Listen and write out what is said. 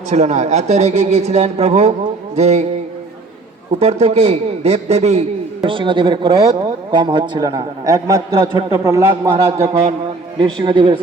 ছিল না। এত রেগে গিয়েছিলেন প্রভু যে উপর থেকে দেব দেবী নৃসিংহদেবের ক্রোধ কম হচ্ছিল না। একমাত্র ছোট্ট প্রহ্লাদ মহারাজ যখন নৃসিংহদেবের